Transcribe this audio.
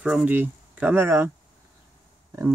From the camera, and